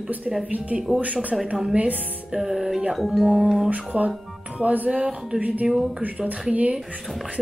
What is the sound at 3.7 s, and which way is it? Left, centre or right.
Speech, right.